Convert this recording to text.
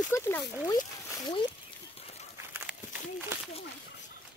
Kut nou, gooi, gooi.